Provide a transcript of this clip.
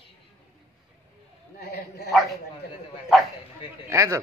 Angel.